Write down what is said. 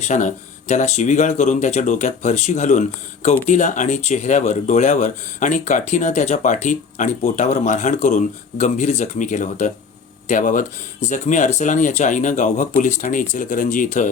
उद्देशानं त्याला शिवीगाळ करून त्याच्या डोक्यात फरशी घालून कवटीला आणि चेहऱ्यावर, डोळ्यावर आणि काठीनं त्याच्या पाठीत आणि पोटावर मारहाण करून गंभीर जखमी केलं होतं. त्याबाबत जखमी अर्सलान याच्या आईनं गावभाग पोलीस ठाणे इचलकरंजी इथं.